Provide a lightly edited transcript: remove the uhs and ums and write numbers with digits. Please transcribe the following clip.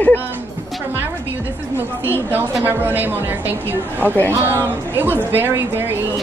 For my review, this is Mooksy. Don't say my real name on there. Thank you. Okay. It was very, very